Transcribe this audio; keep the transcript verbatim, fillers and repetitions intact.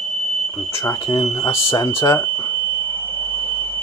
I'm tracking a centre.